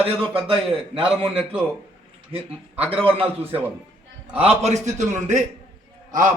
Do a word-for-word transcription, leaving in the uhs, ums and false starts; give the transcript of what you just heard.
అదేదో పెద్ద నేరం ఉన్నట్లు అగ్రవర్ణాలు చూసేవాళ్ళు. ఆ పరిస్థితుల నుండి ఆ.